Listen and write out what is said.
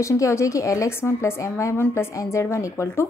क्या हो जाएगी? Lx1 plus My1 plus Nz1 equal to।